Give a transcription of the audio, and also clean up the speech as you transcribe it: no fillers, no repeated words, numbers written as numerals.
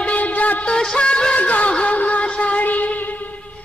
যত সব গহনা শাড়ি।